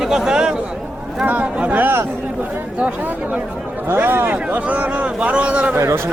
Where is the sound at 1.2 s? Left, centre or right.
Right.